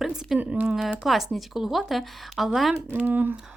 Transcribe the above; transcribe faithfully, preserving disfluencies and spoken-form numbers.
принципі, м, класні ті колготи, але. м,